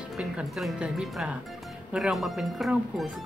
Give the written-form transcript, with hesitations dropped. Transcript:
เป็นขวัญกำลังใจพี่ปลา เรามาเป็นครอบครัวสุข